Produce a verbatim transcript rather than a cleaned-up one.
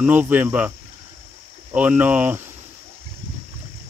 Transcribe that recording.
November on uh,